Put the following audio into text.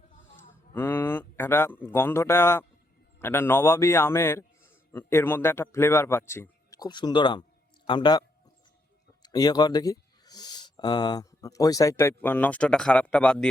একটা গন্ধটা, একটা নবাবী আমের এর মধ্যে একটা ফ্লেভার পাচ্ছি। খুব সুন্দর আম। আমটা ইয়ে কর দেখি, ওই সাইডটায় নষ্টটা খারাপটা বাদ দিয়ে।